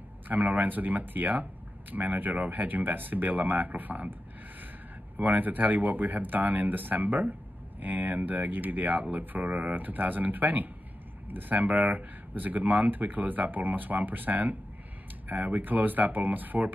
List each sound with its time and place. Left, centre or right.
0.3 s speech: right